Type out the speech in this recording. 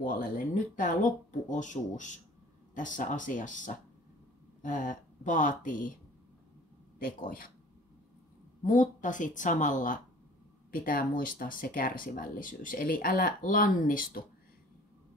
Puolelle. Nyt tämä loppuosuus tässä asiassa vaatii tekoja. Mutta sitten samalla pitää muistaa se kärsivällisyys. Eli älä lannistu.